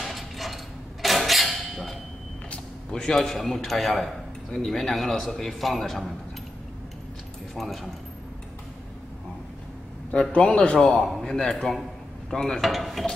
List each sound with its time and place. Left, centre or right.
0.0 s a sound: centre
2.9 s a man's voice: centre
3.9 s a man's voice: centre
7.5 s a man's voice: centre
10.3 s speech: left
11.0 s a man's voice: centre